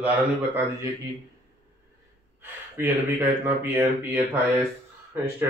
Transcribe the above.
उदाहरण भी बता दीजिए कि PNB का इतना PNPA था, स्टेट।